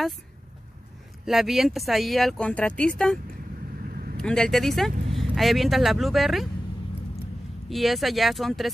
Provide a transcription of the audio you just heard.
La avientas ahí al contratista, donde él te dice, ahí avientas la blueberry. Y esa ya son 3.